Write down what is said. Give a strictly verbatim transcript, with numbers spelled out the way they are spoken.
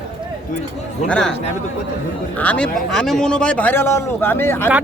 তুই ঝুল করিস না, আমি তো করছি ঝুল করিস। আমি আমি মনো ভাই ভাইরাল হওয়ার লোক আমি আমি।